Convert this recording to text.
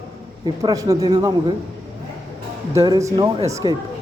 ഈ പ്രശ്നത്തിൽ നിന്ന് നമുക്ക് there is no escape.